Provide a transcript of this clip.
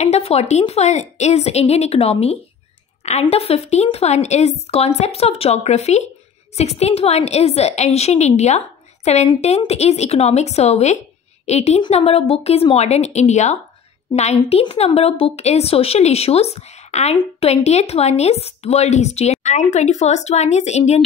And the 14th one is Indian Economy. And the 15th one is Concepts of Geography. 16th one is Ancient India. 17th is Economic Survey. 18th number of book is Modern India. 19th number of book is Social Issues. And 20th one is World History. And 21st one is Indian.